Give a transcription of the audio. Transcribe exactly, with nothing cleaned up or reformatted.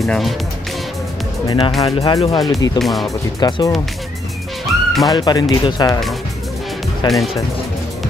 Ng may nahalo-halo-halo dito mga kapatid. Kaso mahal pa rin dito sa ano, Sun and Sands.